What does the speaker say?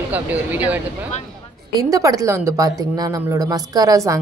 அப்படி ஒரு வீடியோ எடுத்துப்போம். இந்த படத்தில் வந்து பார்த்திங்கன்னா நம்மளோட மஸ்காரா சாங்.